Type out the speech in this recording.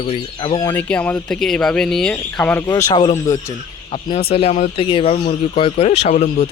করি। এবং অনেকে আমাদের থেকে এভাবে নিয়ে খামার করে স্বাবলম্বী হচ্ছেন। আপনিও চাইলে আমাদের থেকে এভাবে মুরগি ক্রয় করে স্বাবলম্বী হতে।